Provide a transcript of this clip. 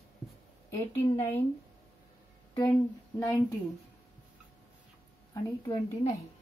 18, 9, 10, 19 आणि 29.